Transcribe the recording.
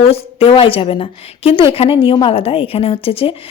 Pose দেওয়াই যাবে না। কিন্তু এখানে নিয়ম আলাদা। এখানে হচ্ছে যে